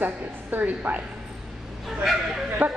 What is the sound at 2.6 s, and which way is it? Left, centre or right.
Speech, right.